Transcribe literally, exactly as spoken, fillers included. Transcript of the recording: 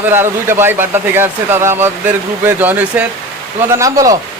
আমাদের আরো দুইটা ভাই বাড্ডা থেকে আসছে, তারা আমাদের গ্রুপে জয়েন হয়েছে। তোমাদের নাম বলো।